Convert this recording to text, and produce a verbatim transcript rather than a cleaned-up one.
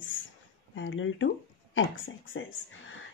Parallel to x-axis.